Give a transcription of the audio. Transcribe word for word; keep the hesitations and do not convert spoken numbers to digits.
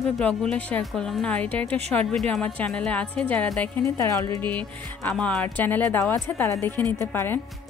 ব্লগগুলো শেয়ার করলাম না। আর এটা একটা শর্ট ভিডিও আমার চ্যানেলে আছে, যারা দেখেনি তারা অলরেডি আমার চ্যানেলে দেওয়া আছে, তারা দেখে নিতে পারেন।